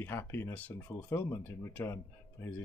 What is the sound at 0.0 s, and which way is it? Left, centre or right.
Speech, left.